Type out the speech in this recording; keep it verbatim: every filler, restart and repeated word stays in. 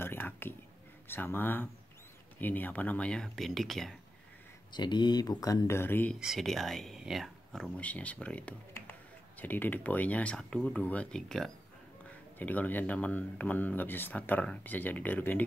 Dari aki sama ini apa namanya, Bendix ya. Jadi bukan dari C D I ya, rumusnya seperti itu. Jadi titik poinnya satu, dua, tiga. Jadi kalau misalnya teman-teman nggak bisa starter, bisa jadi dari Bendix.